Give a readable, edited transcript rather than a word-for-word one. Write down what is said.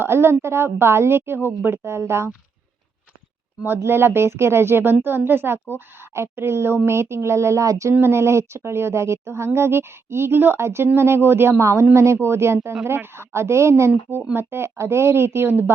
ಅಲ್ಲೊಂಥರ ಬಾಲ್ಯಕ್ಕೆ ಹೋಗಿಬಿಡ್ತಲ್ದ. ಮೊದಲೆಲ್ಲ ಬೇಸಿಗೆ ರಜೆ ಬಂತು ಅಂದರೆ ಸಾಕು, ಏಪ್ರಿಲ್ಲು ಮೇ ತಿಂಗಳಲ್ಲೆಲ್ಲ ಅಜ್ಜನ ಮನೆಯಲ್ಲೇ ಹೆಚ್ಚು ಕಳೆಯೋದಾಗಿತ್ತು. ಹಾಗಾಗಿ ಈಗಲೂ ಅಜ್ಜನ ಮನೆಗೆ ಹೋದ್ಯಾ, ಮಾವನ ಮನೆಗೆ ಹೋದ್ಯಾ ಅಂತಂದರೆ ಅದೇ ನೆನಪು ಮತ್ತು ಅದೇ ರೀತಿ ಒಂದು.